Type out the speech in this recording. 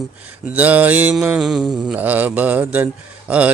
দাইমান আবাদান।